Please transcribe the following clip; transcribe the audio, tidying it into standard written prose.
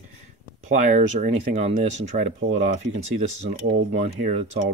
pliers or anything on this and try to pull it off. You can see this is an old one here. It's all